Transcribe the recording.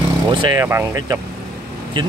Của xe bằng cái chụp.